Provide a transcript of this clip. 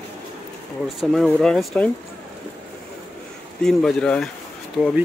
और समय हो रहा है इस टाइम 3 बज रहा है। तो अभी।